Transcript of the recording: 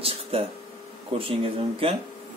Chiqdi. Ko'rishingiz mumkin.